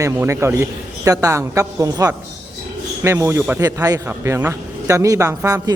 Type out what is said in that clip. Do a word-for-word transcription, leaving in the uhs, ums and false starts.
แม่หมูในเกาหลี จะต่างกับกรงคลอด แม่หมูอยู่ประเทศไทยครับพี่น้องเนาะจะมีบางฟาร์มที่